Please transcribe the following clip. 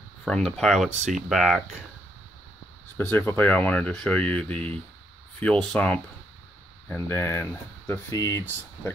From the pilot seat back. Specifically, I wanted to show you the fuel sump and then the feeds that